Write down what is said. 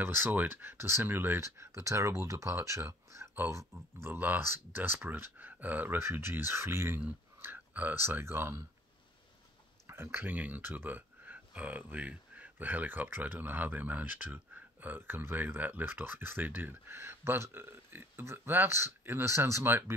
Never saw it, to simulate the terrible departure of the last desperate refugees fleeing Saigon and clinging to the helicopter. I don't know how they managed to convey that liftoff, if they did. But that, in a sense, might be